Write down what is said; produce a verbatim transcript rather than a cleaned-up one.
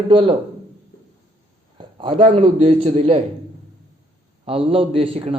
കിട്ടുമല്ലോ. അതാ നിങ്ങൾ ഉദ്ദേശിച്ചത് അല്ലേ? അള്ള ഉദ്ദേശിക്കണ.